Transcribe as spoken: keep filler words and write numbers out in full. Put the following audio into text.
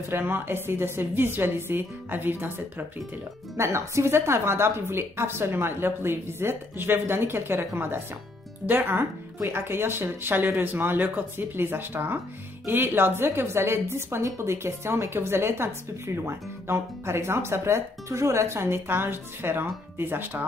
Vraiment essayer de se visualiser à vivre dans cette propriété-là. Maintenant, si vous êtes un vendeur et vous voulez absolument être là pour les visites, je vais vous donner quelques recommandations. De un, vous pouvez accueillir chaleureusement le courtier puis les acheteurs et leur dire que vous allez être disponible pour des questions, mais que vous allez être un petit peu plus loin. Donc, par exemple, ça pourrait être toujours être un étage différent des acheteurs.